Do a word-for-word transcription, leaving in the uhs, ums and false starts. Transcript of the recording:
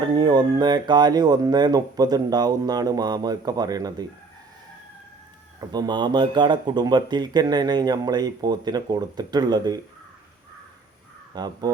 പറഞ്ഞ് ഒന്നേകാല് ഒന്നേ മുപ്പത് ഉണ്ടാവും എന്നാണ് മാമക്ക പറയണത്. അപ്പോൾ മാമക്കാടെ കുടുംബത്തിലേക്ക് തന്നെയാണ് നമ്മൾ ഈ പോത്തിനെ കൊടുത്തിട്ടുള്ളത്. അപ്പോൾ.